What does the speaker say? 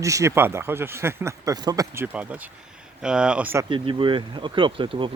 Dziś nie pada, chociaż na pewno będzie padać. Ostatnie dni były okropne, tu po